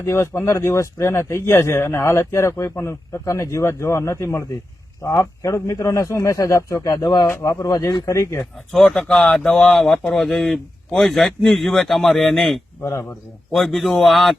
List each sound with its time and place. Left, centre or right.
0.0 s speech: left
7.4 s speech: left
8.9 s speech: centre
12.8 s speech: left
13.5 s speech: centre